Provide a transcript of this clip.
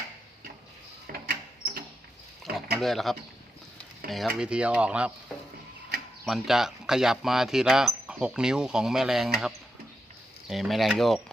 ออกมาเรื่อยแล้วครับ นี่ครับวิธีเอาออกนะครับ มันจะขยับมาทีละ6 นิ้วของแม่แรงนะครับ นี่แม่แรงโยก